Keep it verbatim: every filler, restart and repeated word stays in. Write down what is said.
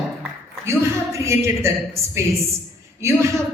You have created that space. You have.